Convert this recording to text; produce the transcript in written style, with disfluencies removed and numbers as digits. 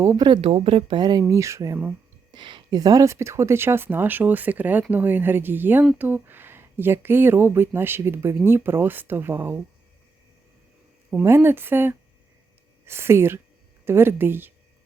Добре-добре перемішуємо. І зараз підходить час нашого секретного інгредієнту, який робить наші відбивні просто вау. У мене це сир твердий.